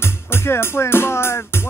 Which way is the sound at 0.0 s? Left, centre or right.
Left.